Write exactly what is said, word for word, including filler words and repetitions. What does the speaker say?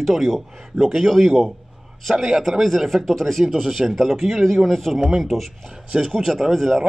Lo que yo digo sale a través del efecto trescientos sesenta. Lo que yo le digo en estos momentos se escucha a través de la radio.